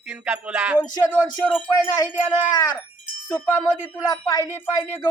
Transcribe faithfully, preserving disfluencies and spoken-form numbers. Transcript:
का तुला? दोनशे दोनशे रुपये नाही देणार. सुपामध्ये तुला पाहिली पाहिली.